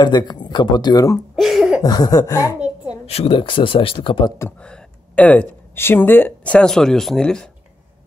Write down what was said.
De kapatıyorum. Ben bittim. Şu kadar kısa saçlı kapattım. Evet. Şimdi sen soruyorsun Elif.